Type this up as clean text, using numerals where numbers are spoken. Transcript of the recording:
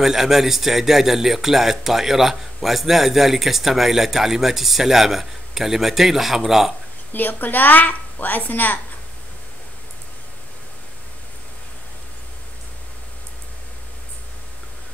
الأمان استعدادا لإقلاع الطائرة، وأثناء ذلك استمع إلى تعليمات السلامة. كلمتين حمراء. لإقلاع وأثناء.